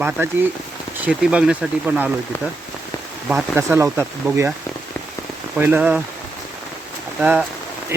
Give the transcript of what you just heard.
भाताची शेती बघण्यासाठी पण आलो आहे तिथं. भात कसा लावतात बघूया पहिलं आता.